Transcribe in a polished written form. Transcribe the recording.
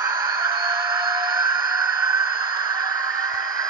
(no speech)